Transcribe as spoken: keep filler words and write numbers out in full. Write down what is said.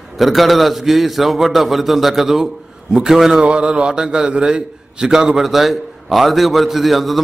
కర్కాటక రాశికి శ్రమపడ్డ ఫలితం దక్కదు. ముఖ్యమైన వ్యవహారాలు ఆటంకాలు ఎదురై చికాకు పెడతాయి. ఆర్థిక పరిస్థితి అంతంత.